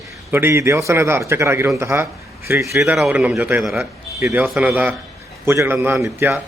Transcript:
ನೋಡಿ, ಈ ದೇವಸ್ಥಾನದ ಅರ್ಚಕರಾಗಿರುವಂತಹ ಶ್ರೀ ಶ್ರೀಧರ್ ಅವರು ನಮ್ಮ ಜೊತೆ ಇದ್ದಾರೆ. ಈ ದೇವಸ್ಥಾನದ ಪೂಜೆಗಳನ್ನು ನಿತ್ಯ.